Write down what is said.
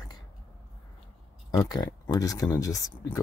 Okay, we're just gonna go.